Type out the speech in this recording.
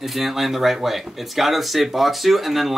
It didn't land the right way. It's got to say Bokksu and then